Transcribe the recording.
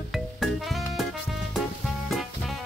(no speech)